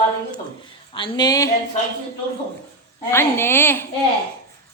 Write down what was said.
Arıyordum. Anne. Ben sanki durdum. He. Anne. He.